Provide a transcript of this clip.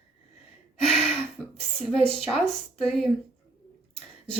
Весь час ти.